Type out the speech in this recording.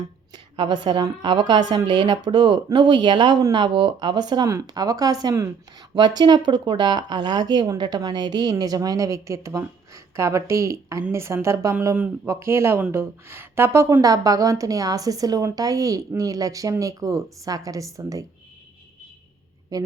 అవసరం అవకాశం లేనప్పుడు నువ్వు ఎలా ఉన్నావో అవసరం అవకాశం వచ్చినప్పుడు కూడా అలాగే ఉండటం అనేది నిజమైన వ్యక్తిత్వం. కాబట్టి అన్ని సందర్భంలో ఒకేలా ఉండు. తప్పకుండా భగవంతుని ఆశీస్సులు ఉంటాయి. నీ లక్ష్యం నీకు సహకరిస్తుంది.